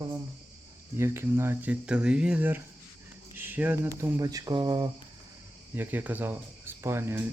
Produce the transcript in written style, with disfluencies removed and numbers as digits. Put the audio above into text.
Є в кімнаті телевізор, ще одна тумбочка. Як я казав, спальня.